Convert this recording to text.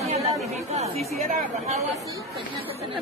Si se hubiera rajado así, tenía que tener.